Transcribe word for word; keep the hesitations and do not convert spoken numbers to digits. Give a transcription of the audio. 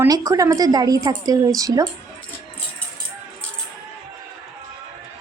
অনেকক্ষণ আমাদের দাঁড়িয়ে থাকতে হয়েছিল।